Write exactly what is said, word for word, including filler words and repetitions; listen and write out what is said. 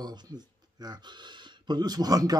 Yeah. But there's one guy.